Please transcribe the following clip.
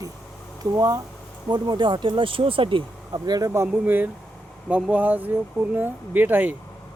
किंवा मोठमोठ्या हॉटेलला शोसाठी आपल्याकडे बांबू मिळेल. बांबू हा जो पूर्ण बेट आहे.